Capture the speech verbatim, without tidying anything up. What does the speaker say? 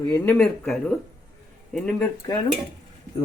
ఎండుమిరపకాయలు ఎండుమిరపకాయలు.